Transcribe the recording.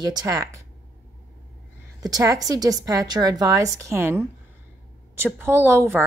Attack. The taxi dispatcher advised Ken to pull over.